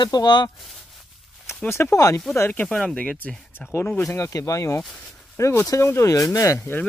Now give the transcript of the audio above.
세포가 뭐 세포가 안 이쁘다 이렇게 표현하면 되겠지. 자, 그런 걸 생각해봐요. 그리고 최종적으로 열매.